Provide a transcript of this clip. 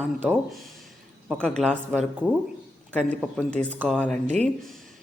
దాంతో ఒక గ్లాస్ వరకు కందిపప్పును తీసుకోవాలండి.